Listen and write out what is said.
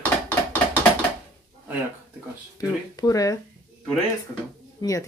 А як ти кажеш? Пюре? Пюре. Пюре я сказав? Нет.